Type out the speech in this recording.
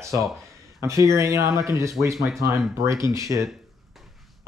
So I'm figuring, you know, I'm not going to just waste my time breaking shit.